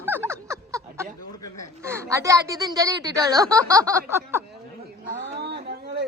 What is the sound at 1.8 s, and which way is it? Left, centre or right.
Speech, centre.